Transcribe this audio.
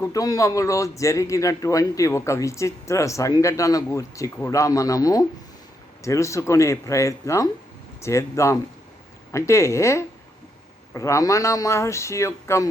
కుటుంబంలో జరిగినటువంటి ఒక విచిత్ర సంఘటన గూర్చి కూడా మనము తెలుసుకునే ప్రయత్నం చేద్దాం. అంటే రమణ మహర్షి యొక్క